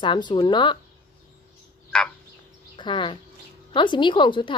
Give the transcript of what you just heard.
30 เนาะ ครับ ค่ะ เฮาสิมีโค้งสุดท้